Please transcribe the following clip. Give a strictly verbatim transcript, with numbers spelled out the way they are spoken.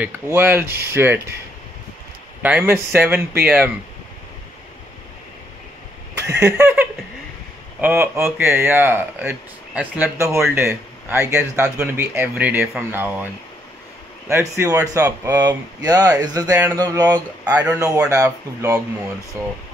Well, shit. Time is seven P M Oh, okay, yeah. It's I slept the whole day. I guess that's gonna be every day from now on. Let's see what's up. Um, yeah, is this the end of the vlog? I don't know what I have to vlog more, so.